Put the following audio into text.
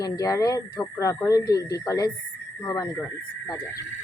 ইয়ারে ধোকড়াকোল degree college, Bhabaniganj বাজার।